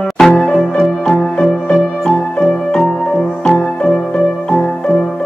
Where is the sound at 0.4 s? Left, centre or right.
Centre.